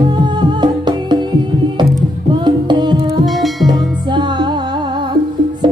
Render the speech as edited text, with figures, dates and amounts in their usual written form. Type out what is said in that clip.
Pembela bangsa.